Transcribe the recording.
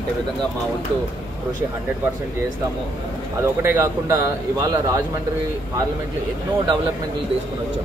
విధంగా మా వంతు కృషి 100% చేస్తాము. అదొకటే కాకుండా ఇవాళ రాజమండ్రి పార్లమెంట్లో ఎన్నో డెవలప్మెంట్లు తీసుకుని వచ్చాం.